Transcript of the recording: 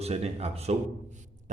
છે ને આપ સૌ.